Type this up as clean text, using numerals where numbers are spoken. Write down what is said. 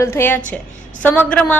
થયા છે. સમગ્ર.